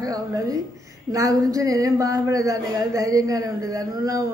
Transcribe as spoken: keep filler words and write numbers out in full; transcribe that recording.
ఉండేది. నా గురించి నేనేం బాధపడేదాన్ని కాదు, ధైర్యంగానే ఉండేదాన్ని. నా.